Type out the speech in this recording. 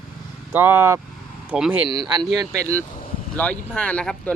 ก็ผมเห็นอันที่มันเป็น 125 นะครับตัว